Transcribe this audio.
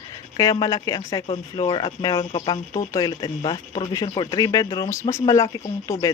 Kaya malaki ang second floor at meron ka pang 2 toilet and bath. Provision for 3 bedrooms, mas malaki kung 2 bedrooms.